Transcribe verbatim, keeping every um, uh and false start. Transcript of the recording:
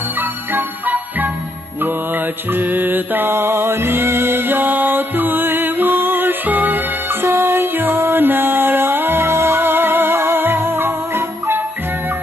我知道你要对我说さよなら。